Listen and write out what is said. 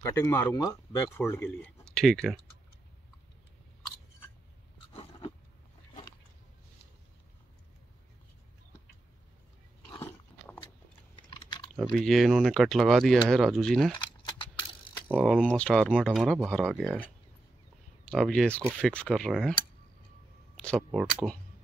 Cutting मारूंगा back fold के लिए। ठीक है। अभी ये इन्होंने कट लगा दिया है राजू जी ने, और ऑलमोस्ट आर्मर्ड हमारा बाहर आ गया है। अब ये इसको फिक्स कर रहे हैं सपोर्ट को।